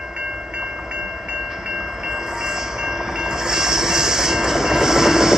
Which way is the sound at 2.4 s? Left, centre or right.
Centre.